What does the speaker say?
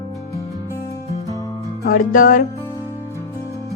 હળદર.